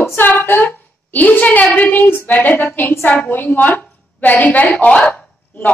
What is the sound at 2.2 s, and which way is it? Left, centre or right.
A woman's voice, left.